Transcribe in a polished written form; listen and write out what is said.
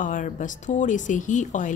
और बस थोड़े से ही ऑयल।